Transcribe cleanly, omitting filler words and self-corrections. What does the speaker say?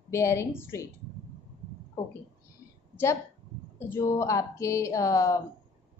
Bering Strait. Okay, जब जो आपके